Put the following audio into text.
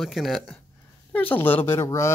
Looking at, there's a little bit of rust.